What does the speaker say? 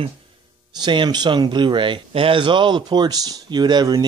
Samsung Blu-ray. It has all the ports you would ever need.